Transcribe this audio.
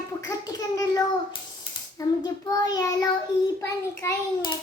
കത്തിക്കണ്ടല്ലോ, നമുക്ക് പോയാലോ ഈ പണി കഴിഞ്ഞ.